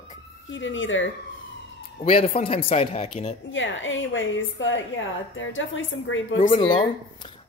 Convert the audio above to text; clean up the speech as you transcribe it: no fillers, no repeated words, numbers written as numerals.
He didn't either. We had a fun time side hacking it. Yeah, anyways, but yeah, there are definitely some great books here. Moving along.